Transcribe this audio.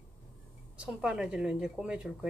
손바느질로 이제 꼬매 줄 거예요.